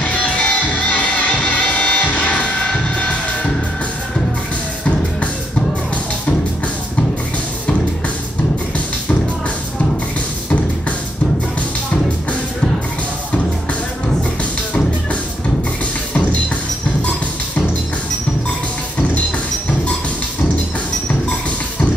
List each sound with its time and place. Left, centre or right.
0.0 s music: left